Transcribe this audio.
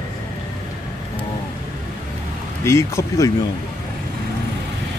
이 커피가 유명한 거야.